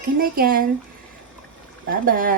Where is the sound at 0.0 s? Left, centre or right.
Right.